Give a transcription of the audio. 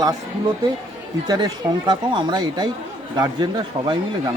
ক্লাসগুলোতে টিচারের সংখ্যা কম, আমরা এটাই গার্জেনরা সবাই মিলে জানা।